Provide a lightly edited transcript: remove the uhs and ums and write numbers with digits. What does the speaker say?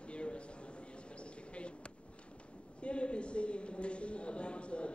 Here are some of the specifications. Here you can see information about.